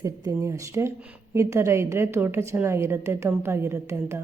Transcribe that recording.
ಇರ್ತೀನಿ ಅಷ್ಟೇ. ಈ ಥರ ಇದ್ದರೆ ತೋಟ ಚೆನ್ನಾಗಿರುತ್ತೆ, ತಂಪಾಗಿರುತ್ತೆ ಅಂತ.